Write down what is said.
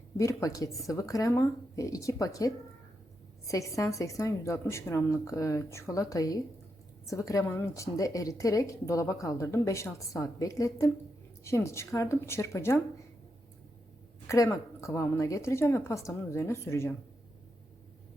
Bir paket sıvı krema ve 2 paket 80-80-160 gramlık çikolatayı sıvı kremanın içinde eriterek dolaba kaldırdım. 5-6 saat beklettim. Şimdi çıkardım, çırpacağım. Krema kıvamına getireceğim ve pastamın üzerine süreceğim.